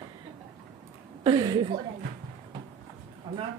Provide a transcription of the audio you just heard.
Kok dah. Ana.